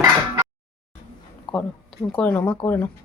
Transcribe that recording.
করো, তুমি করে নাও মা, করে নাও।